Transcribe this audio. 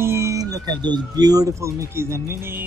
Look at those beautiful Mickeys and Minnie.